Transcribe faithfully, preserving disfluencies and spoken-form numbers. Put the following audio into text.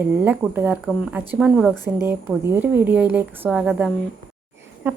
എല്ലാ കൂട്ടുകാർക്കും അച്ചുമോൻ വ്ളോഗ്സിന്റെ പുതിയൊരു വീഡിയോയിലേക്ക് സ്വാഗതം.